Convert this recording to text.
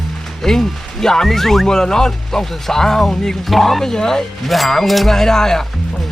เองอย่ามีสูตรหมดแล้วเนาะต้องศึกษาเอานี่กูฟ้องไม่เฉยไปหาเงินมาให้ได้อะ